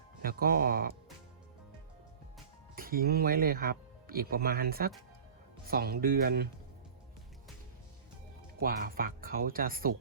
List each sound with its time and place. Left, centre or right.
0.2 s speech: right
2.7 s speech: right
8.6 s speech: right